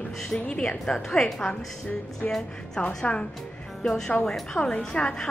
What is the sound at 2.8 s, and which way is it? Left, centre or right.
Speech, left.